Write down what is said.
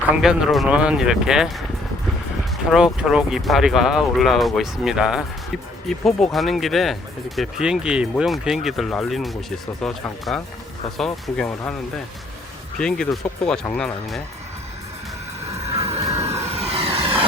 강변으로는 이렇게 초록초록 이파리가 올라오고 있습니다. 이포보 가는 길에 이렇게 비행기, 모형 비행기들 날리는 곳이 있어서 잠깐 서서 구경을 하는데 비행기들 속도가 장난 아니네.